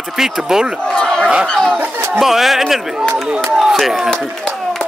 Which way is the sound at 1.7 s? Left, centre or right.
Right.